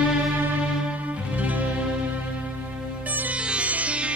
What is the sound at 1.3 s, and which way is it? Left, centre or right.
Music, right.